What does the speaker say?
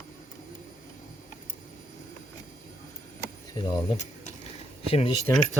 Şöyle aldım. Şimdi işlemimiz.